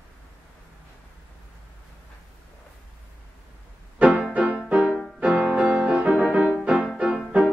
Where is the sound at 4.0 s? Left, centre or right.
Right.